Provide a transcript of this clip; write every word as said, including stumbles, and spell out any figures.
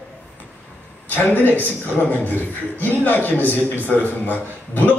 Kendini eksik görmemen gerekiyor. İlla ki meziyetli bir tarafın var. Buna